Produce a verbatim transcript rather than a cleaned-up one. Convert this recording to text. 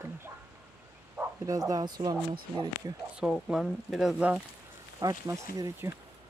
Biraz daha sulanması gerekiyor. Soğukların biraz daha artması gerekiyor.